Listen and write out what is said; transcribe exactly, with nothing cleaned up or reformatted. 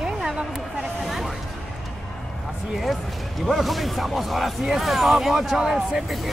Venga, vamos a empezar este match. Así es. Y bueno, comenzamos ahora sí este top ocho del C P T.